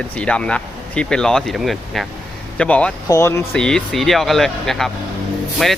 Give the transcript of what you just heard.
เป็นสีดำนะ ที่เป็นล้อสีน้ำเงินนะจะบอกว่าโทนสีสีเดียวกันเลยนะครับ ไม่ได้